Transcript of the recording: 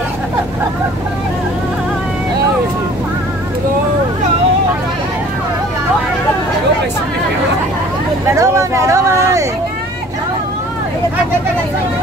Mẹ Đốp ơi, mẹ Đốp ơi.